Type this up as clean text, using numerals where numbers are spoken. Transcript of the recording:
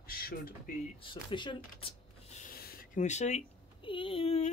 Should be sufficient. Can we see?